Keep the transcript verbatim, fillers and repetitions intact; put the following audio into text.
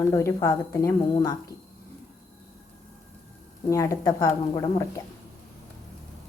ഒരു ഭാഗത്തിനെ മൂന്നാക്കി. ഇനി അടുത്ത ഭാഗം കൂടെ മുറിക്കാം.